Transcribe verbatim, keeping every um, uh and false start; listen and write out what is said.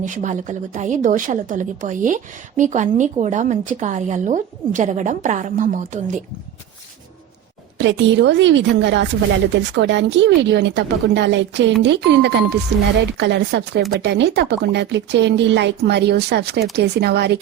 శుభాలు కలుగుతాయి. దోషాలు తొలగిపోయి మీకు అన్నీ కూడా మంచి కార్యాలు జరగడం ప్రారంభమవుతుంది. ప్రతిరోజు ఈ విధంగా రాశి ఫలాలు తెలుసుకోవడానికి వీడియోని తప్పకుండా లైక్ చేయండి. క్రింద కనిపిస్తున్న red colour subscribe button ని తప్పకుండా క్లిక్ చేయండి. లైక్ మరియు సబ్స్క్రైబ్ చేసిన వారికి.